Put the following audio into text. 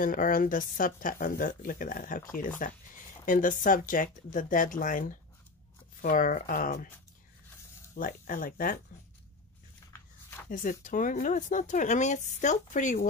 Or on the subtitle, on the, look at that, how cute is that? In the subject, the deadline for, like, I like that. Is it torn? No, it's not torn. I mean, it's still pretty